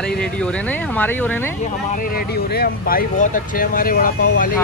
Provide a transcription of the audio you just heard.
Ready हो रहे हैं ना, हमारे ही हो रहे हैं ना? ये हमारे रेडी हो रहे हैं। हम भाई बहुत अच्छे हैं हमारे वड़ा पाव वाले।